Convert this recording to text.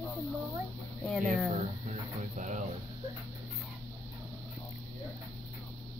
And yeah, for $125.